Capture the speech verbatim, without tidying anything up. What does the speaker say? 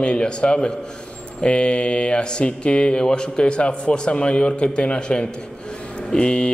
Sabe? É, assim que eu acho que essa é a força maior que tem a gente. E